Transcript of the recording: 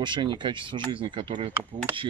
Повышение качества жизни, которое ты получил.